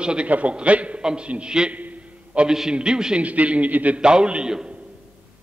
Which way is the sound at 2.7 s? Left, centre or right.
Right.